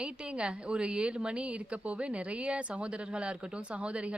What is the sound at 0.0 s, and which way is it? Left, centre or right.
A woman's voice, right.